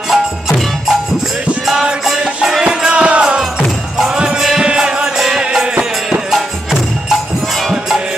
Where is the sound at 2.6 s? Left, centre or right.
Right.